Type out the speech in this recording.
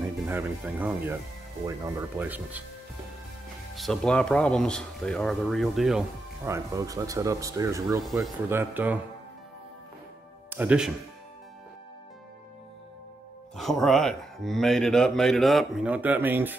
He didn't have anything hung yet. We're waiting on the replacements. Supply problems, they are the real deal. All right, folks, let's head upstairs real quick for that addition. All right, made it up, made it up. You know what that means.